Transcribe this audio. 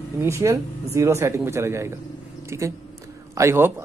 Initial zero setting पे चला जाएगा, ठीक है। I hope.